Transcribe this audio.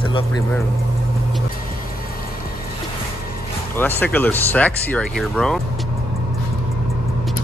Es lo primero. Well, that sticker looks sexy right here, bro.